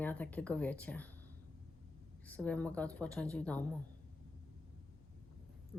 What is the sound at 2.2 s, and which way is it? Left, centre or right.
A woman's voice, centre.